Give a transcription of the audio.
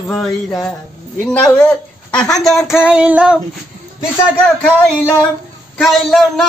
বইরা নাওয়ের আহাগা খাইলাম, পিসাগা খাইলাম, খাইলাম না।